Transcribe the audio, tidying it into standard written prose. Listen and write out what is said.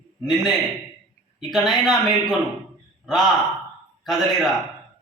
నిన్నే ఇకనైనా మేల్కొను, రా, కదలిరా.